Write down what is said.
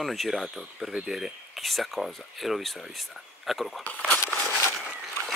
Sono girato per vedere chissà cosa e l'ho visto da distanza. Eccolo qua.